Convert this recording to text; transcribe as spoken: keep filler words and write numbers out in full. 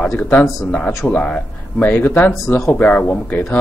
把这个单词拿出来，每一个单词后边我们给它。